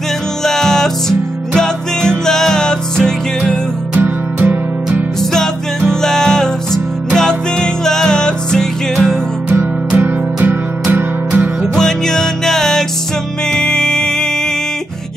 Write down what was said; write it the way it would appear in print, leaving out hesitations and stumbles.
Nothing left, nothing left to you. There's nothing left, nothing left to you. When you're next to me.